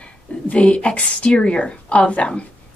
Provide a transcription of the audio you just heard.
the exterior of them.